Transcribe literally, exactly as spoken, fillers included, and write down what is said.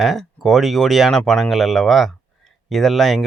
கோடி கோடியான பணங்கள் அல்லவா? இதெல்லாம் எங்கே?